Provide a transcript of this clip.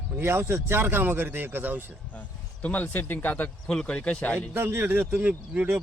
पण हे औषध चार कामं करीत आहे एकच औषध. तुम्हाला सेटिंग का आता फुलकळी कशी आली? एकदम तुम्ही व्हिडिओ.